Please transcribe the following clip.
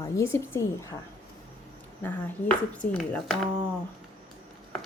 24 ค่ะ นะคะ 24 แล้วก็